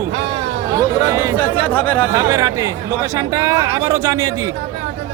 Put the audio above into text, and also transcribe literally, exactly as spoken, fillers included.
বগুড়া দুপচাঁচিয়া ধাপের হাট। ধাপের হাটে। লোকেশনটা আবারও জানিয়ে দিই।